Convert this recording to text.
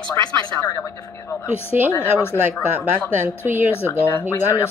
Express myself. You see, I was like that back then, 2 years ago. You understand?